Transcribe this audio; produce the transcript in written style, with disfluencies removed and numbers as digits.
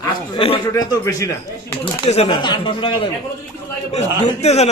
800-900 টাকা তো বেশি না। ঢুকতেছে না, ঢুকতেছে না।